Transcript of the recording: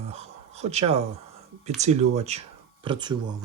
Хоча підсилювач працював.